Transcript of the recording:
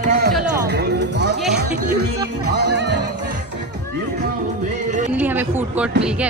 चलो ये फाइनली हमें फूड कोर्ट मिल गया।